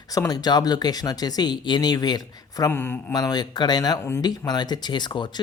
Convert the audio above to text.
So మనకి job location వచ్చేసి anywhere from, మనం ఎక్కడైనా ఉండి మనం అయితే చేసుకోవచ్చు.